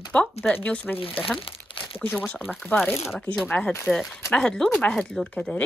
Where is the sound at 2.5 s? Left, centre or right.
Centre.